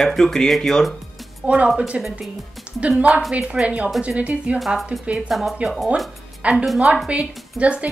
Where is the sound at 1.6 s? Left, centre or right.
Centre.